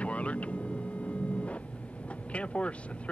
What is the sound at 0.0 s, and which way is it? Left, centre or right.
Vehicle, left.